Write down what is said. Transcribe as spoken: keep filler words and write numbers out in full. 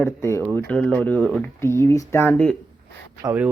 അടുത്ത് വീട്ടിലുള്ള ഒരു ഒരു T V stand അവർ.